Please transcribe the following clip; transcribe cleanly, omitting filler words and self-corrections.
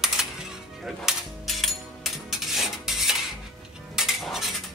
Good.